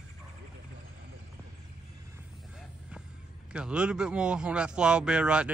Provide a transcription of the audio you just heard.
Got a little bit more on that flower bed right there.